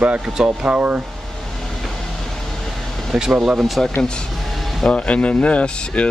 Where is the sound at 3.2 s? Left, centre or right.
Centre.